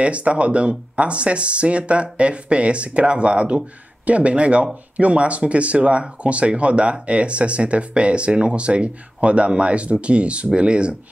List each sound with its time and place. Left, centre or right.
0.0 s speech: right